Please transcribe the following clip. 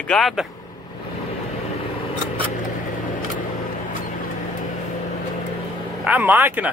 Ligada. A máquina.